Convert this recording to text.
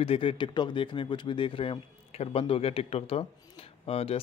देख रहे हैं, टिकटॉक देख रहे हैं, कुछ भी देख रहे हैं। खैर बंद हो गया टिकटॉक तो। जैसे।